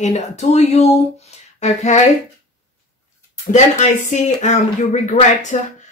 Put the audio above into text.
To you, okay? Then I see you regret.